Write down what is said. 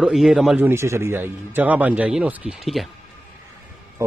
ये रमल जो नीचे चली जाएगी, जगह बन जाएगी ना उसकी, ठीक है।